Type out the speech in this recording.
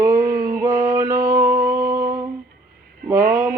যৌবন মম।